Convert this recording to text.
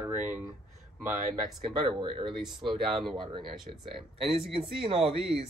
My Mexican butterwort, or at least slow down the watering, I should say. And as you can see in all these,